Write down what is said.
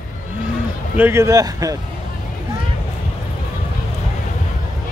Look at that.